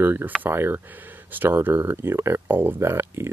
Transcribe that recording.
Your fire starter, all of that.